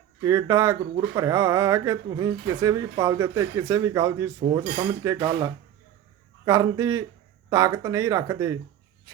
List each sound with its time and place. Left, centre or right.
0.2 s speech: centre